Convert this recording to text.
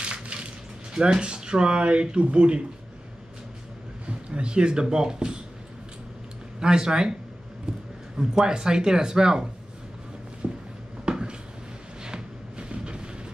Let's try to boot it. And here's the box. Nice, right? I'm quite excited as well.